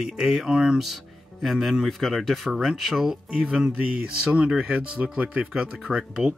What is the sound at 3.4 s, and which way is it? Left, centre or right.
Speech, centre.